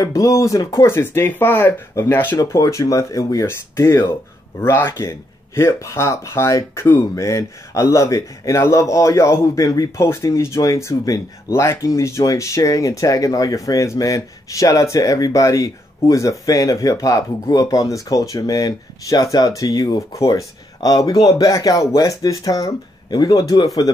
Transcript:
Blues, and of course it's day 5 of National Poetry Month, and we are still rocking hip hop haiku, man. I love it. And I love all y'all who've been reposting these joints, who've been liking these joints, sharing and tagging all your friends, man. Shout out to everybody who is a fan of hip hop, who grew up on this culture, man. Shouts out to you, of course. We're going back out west this time, and we're going to do it for the